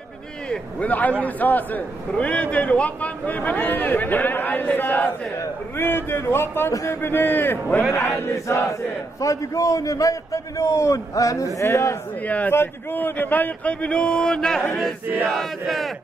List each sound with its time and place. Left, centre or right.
0.5 s a man's voice: left
7.9 s a man's voice: left
12.3 s a man's voice: left
15.3 s battle cry: centre